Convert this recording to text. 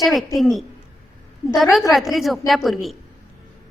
व्यक्तींनी दररोज रात्री झोपण्यापूर्वी.